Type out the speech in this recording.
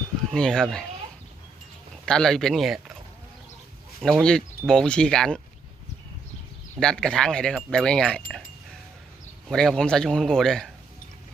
นี่ครับ ตัดเราเป็นไง น้องผมจะบอกวิธีการ ดัดกระถางให้ด้วยครับ แบบง่ายๆวันนี้ครับผมสายชมคุณโกด้วย